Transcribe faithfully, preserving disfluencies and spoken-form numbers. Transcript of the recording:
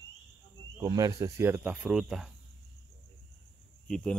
Comerse cierta fruta. Aquí tenemos.